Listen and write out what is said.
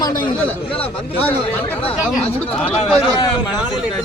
அவங்க முடிச்சு போயிடுவாங்க.